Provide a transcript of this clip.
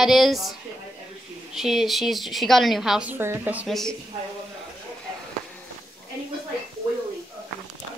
Is. She got a new house for Christmas. And it was like oily.